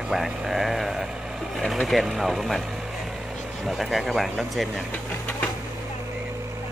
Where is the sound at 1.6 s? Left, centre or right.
Centre.